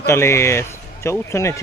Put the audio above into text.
40, 1400.